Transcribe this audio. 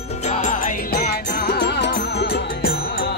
পাইলা না।